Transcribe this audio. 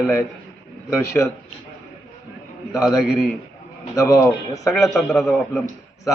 आहेत. दहशत, दादागिरी, दबाव या सगळ्या तंत्राचा वापर.